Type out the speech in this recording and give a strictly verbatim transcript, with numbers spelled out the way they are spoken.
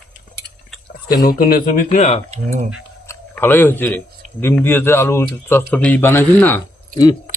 আজকে নতুন রেসিপি না, হুম ভালোই হয়েছে রে। ডিম দিয়ে যে আলু চচ্চড়ি বানাইছিস না, হুম।